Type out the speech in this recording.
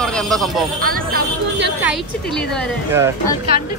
എന്താ സംഭവം? അത് സംഭവം ഞാൻ കഴിച്ചിട്ടില്ല ഇതുവരെ. അത് കണ്ടിട്ട്.